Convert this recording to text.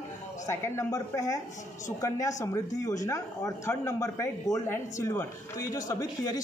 Second number पे है सुकन्या समृद्धि योजना और थर्ड नंबर पे gold and silver. तो ये जो सभी थियरी।